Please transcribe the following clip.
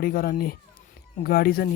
गाडीकरांनी गाडीचं.